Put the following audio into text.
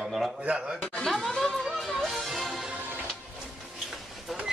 Cuidado, eh. Vamos, vamos, vamos.